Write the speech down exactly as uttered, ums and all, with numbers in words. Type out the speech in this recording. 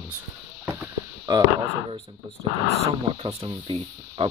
Uh, also very simplistic and somewhat custom. The